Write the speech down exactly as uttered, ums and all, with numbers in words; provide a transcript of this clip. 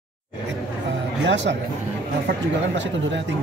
Uh, biasa kan. Harvard juga kan pasti tuntutannya tinggi.